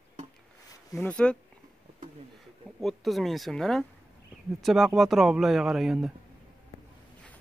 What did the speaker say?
Bunisi 30 ming so'mdan, a? Necha baquvvatroq bularga qaraganda.